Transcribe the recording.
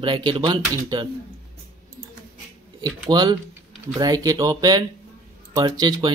Bracket बंद, enter, equal bracket open purchase।